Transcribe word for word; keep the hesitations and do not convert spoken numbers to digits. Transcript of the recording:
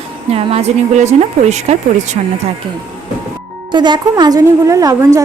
মাজনিগুলো যেন পরিষ্কার পরিচ্ছন্ন থাকে। তো দেখো, মাজনিগুলো লবণ জল।